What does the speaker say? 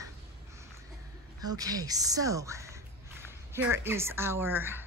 Okay, so here is our